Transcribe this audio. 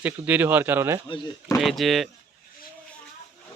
একটু দেরি হওয়ার কারণে। এই যে।